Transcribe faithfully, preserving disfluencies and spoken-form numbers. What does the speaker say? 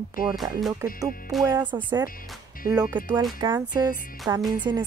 Importa lo que tú puedas hacer, lo que tú alcances, también si